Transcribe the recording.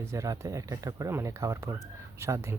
যে রাতে একটা একটা করে মানে খাওয়ার পর 7 দিন।